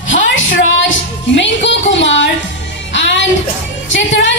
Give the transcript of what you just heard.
Harsh Raj, Minku Kumar and Chitran.